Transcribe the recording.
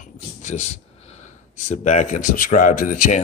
Just sit back and subscribe to the channel.